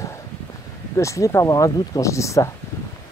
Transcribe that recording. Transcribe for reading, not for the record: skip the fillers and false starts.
Je finis par avoir un doute quand je dis ça.